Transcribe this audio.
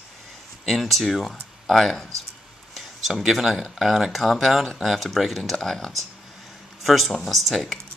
into ions. So I'm given an ionic compound and I have to break it into ions. First one, let's take.